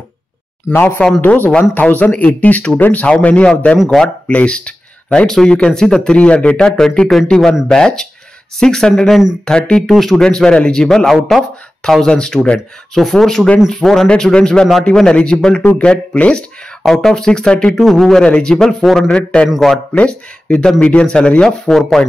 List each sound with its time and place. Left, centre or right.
0.7 s speech: left
3.7 s speech: centre
4.3 s speech: left
11.1 s speech: centre
11.9 s speech: centre
14.0 s speech: centre
16.8 s speech: centre
17.7 s speech: centre
18.2 s speech: centre
19.1 s speech: centre
19.5 s speech: centre
19.9 s speech: centre